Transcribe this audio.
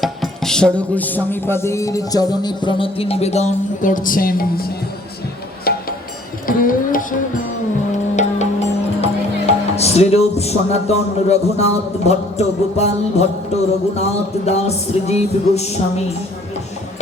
ষড়গোস্বামীপাদের চরণে প্রণতি নিবেদন করছেন। শ্রীরূপ সনাতন রঘুনাথ ভট্ট গোপাল ভট্ট রঘুনাথ দাস শ্রীজীব গোস্বামী।